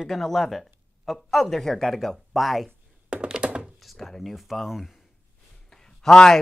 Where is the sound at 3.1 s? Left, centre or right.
Centre.